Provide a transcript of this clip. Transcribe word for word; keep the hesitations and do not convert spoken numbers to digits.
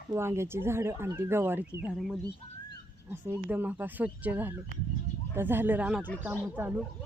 वांग्याची झाडं आणि ती गवारीची झाडं मध्ये असं एकदम आता स्वच्छ झाले. तर झालं रानातली कामं चालू.